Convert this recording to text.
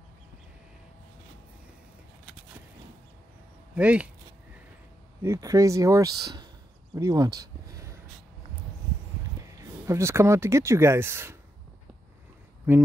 Hey, you crazy horse. What do you want? I've just come out to get you guys. I mean,